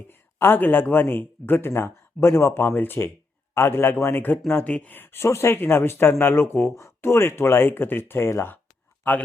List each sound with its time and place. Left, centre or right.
0.1 s speech: left